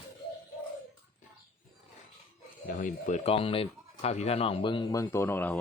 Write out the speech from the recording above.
เดี๋ยวให้เปิดกล้องเลยพาพี่พาน้องเบิ้งเบิ้งตัวนกแล้วครับ